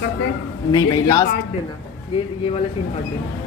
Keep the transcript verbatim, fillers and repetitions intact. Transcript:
करते हैं। नहीं भाई, लास्ट काट देना, ये ये वाला सीन काट देना।